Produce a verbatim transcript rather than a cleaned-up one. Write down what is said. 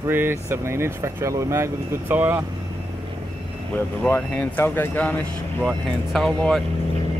Rear, seventeen inch factory alloy mag with a good tyre. We have the right hand tailgate garnish, right hand tail light.